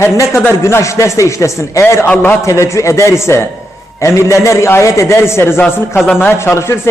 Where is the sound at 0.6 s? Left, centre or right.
Left.